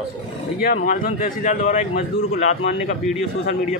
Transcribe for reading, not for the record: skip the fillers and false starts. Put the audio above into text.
भैया, मालथौन तहसीलदार द्वारा एक मजदूर को लात मारने का video social media.